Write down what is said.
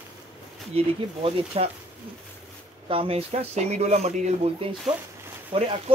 ये देखिए बहुत ही अच्छा काम है इसका, सेमी डोला मटेरियल बोलते हैं इसको। और ये।